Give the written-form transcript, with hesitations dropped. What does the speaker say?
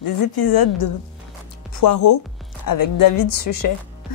Des épisodes de Poirot avec David Suchet.